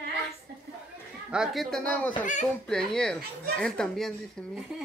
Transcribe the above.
Aquí tenemos al cumpleañero. Él también dice, mira.